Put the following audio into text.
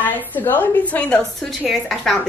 Guys, to go in between those two chairs, I found